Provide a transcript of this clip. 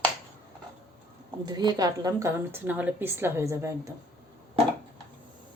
ধুয়ে কাটলাম, কারণ হচ্ছে না হলে পিছলা হয়ে যাবে একদম।